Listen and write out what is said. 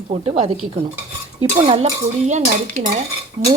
போட்டு வதக்கிக்கணும். இப்போ நல்லா பொடியாக நறுக்கின 3